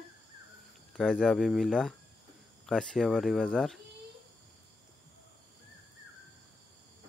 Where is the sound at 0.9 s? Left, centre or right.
Centre.